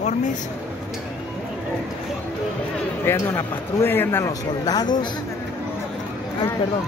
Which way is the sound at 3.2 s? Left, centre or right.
Left.